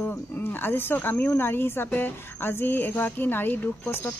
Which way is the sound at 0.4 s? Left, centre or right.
Left.